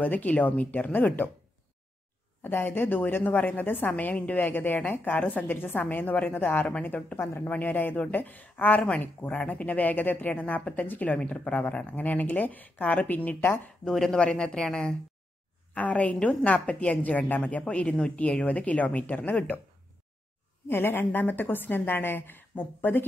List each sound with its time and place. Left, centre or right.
0.0 s speech: left
2.4 s a woman's voice: left
13.8 s speech: centre
15.7 s speech: left
20.6 s a woman's voice: left